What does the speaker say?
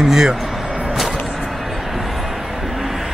Here.